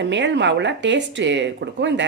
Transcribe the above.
மேல் மாவில் டேஸ்ட்டு கொடுக்கும் இந்த.